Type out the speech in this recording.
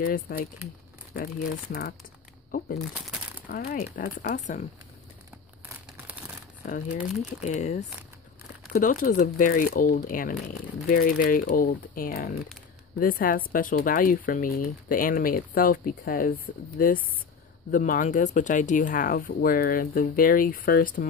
Like that he has not opened. All right, that's awesome. So here he is. Kudoto is a very old anime, very, very old, and this has special value for me, the anime itself, because the mangas, which I do have, were the very first